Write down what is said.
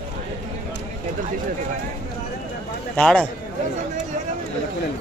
యాడ?